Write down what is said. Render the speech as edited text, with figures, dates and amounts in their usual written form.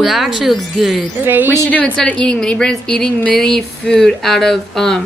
That actually looks good. We should do, instead of eating mini brands, eating mini food out of